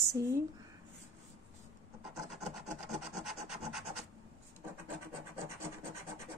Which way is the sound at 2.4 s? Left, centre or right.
Right.